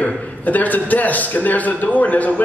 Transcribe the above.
And there's a desk, and there's a door, and there's a window.